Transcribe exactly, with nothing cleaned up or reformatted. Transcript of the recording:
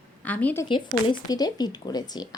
আমি এটাকে ফুল স্পিডে বিট করেছি।